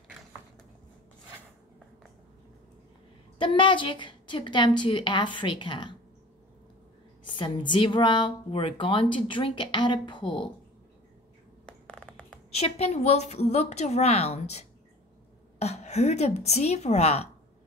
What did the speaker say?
The magic took them to Africa. Some zebra were going to drink at a pool. Chip and Wilf looked around. A herd of zebra.